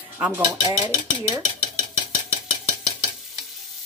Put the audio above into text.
I'm going to add it here.